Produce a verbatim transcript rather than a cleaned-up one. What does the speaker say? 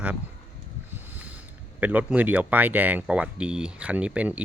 ครับ เป็นรถมือเดียวป้ายแดงประวัติดี คันนี้เป็น